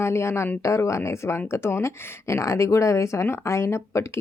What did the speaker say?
అని అంటారు అనేసి వంకతోనే నేను అది కూడా వేశాను. అయినప్పటికీ.